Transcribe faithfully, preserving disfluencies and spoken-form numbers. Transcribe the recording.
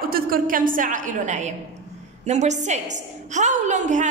وتذكر كم ساعة إله نايم. Number six, how long.